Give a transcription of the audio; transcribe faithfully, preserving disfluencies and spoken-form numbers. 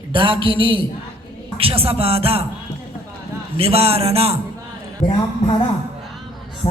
డాకిని రాక్షస బాధ నివారణ బ్రాహ్మణ.